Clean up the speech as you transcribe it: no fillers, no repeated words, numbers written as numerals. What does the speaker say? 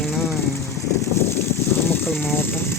நாமக்கல் மாவட்டம்.